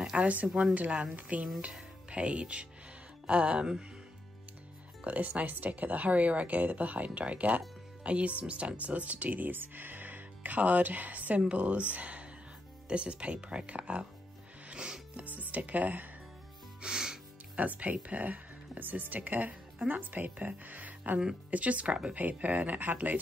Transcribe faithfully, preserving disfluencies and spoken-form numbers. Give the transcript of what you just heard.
Alice in Wonderland themed page. Um, got this nice sticker, the hurrier I go, the behinder I get. I used some stencils to do these card symbols. This is paper I cut out. That's a sticker. That's paper. That's a sticker. And that's paper. And it's just scrapbook paper, and it had loads